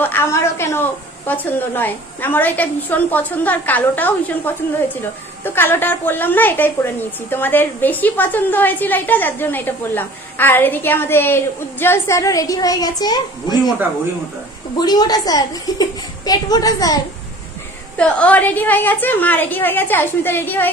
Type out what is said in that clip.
আমারও কেন পছন্দ নয়, আমারও এটা ভীষণ পছন্দ, আর কালোটাও ভীষণ পছন্দ হয়েছিল। তো কালোটা আর পরলাম না, এটাই পরে নিয়েছি। তোমাদের বেশি পছন্দ হয়েছিল এটা, যার জন্য এটা পরলাম। আর এদিকে আমাদের উজ্জ্বল স্যারও রেডি হয়ে গেছে। ভুড়ি মোটা, ভুড়ি মোটা, ভুড়ি মোটা স্যার, পেট মোটা স্যার। তো ও রেডি হয়ে গেছে, মা রেডি হয়ে গেছে, আয়ুষ্মিতা রেডি হয়ে।